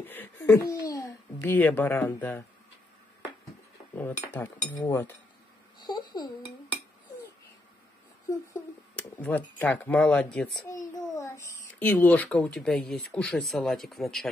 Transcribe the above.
Бие баран, да. Вот так, вот. Вот так, молодец. И ложка у тебя есть. Кушай салатик вначале.